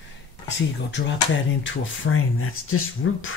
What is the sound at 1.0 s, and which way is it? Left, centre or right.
Speech, left.